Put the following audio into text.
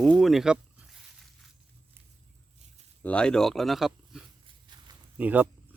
โอ้นี่ครับ หลายดอกแล้วนะครับ นี่ครับ